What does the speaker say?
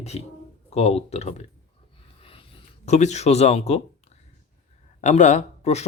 ক উত্তর হবে। খুবই সোজা অঙ্ক। আমরা প্রশ্ন।